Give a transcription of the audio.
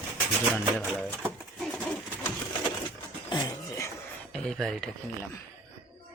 জোড়া নিলে ভালো হবে। এই যে এই পায়রিটা কিনলাম।